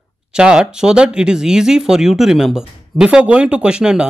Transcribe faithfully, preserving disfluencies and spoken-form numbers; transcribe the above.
chart so that it is easy for you to remember. Before going to question and